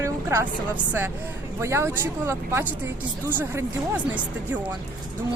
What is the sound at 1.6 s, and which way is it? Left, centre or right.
Speech, right.